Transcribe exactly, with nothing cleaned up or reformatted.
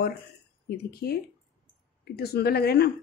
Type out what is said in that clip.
और ये देखिए कितने सुंदर लग रहे हैं ना।